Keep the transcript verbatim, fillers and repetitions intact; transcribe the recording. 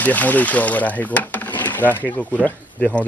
देखाउँदैछु अब राखेको राखेको कुरा देखाउँदै।